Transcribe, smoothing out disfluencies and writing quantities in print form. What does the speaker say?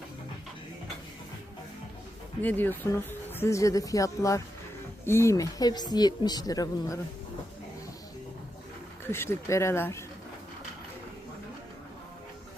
Ne diyorsunuz? Sizce de fiyatlar iyi mi? Hepsi 70 lira bunların. Kışlık bereler.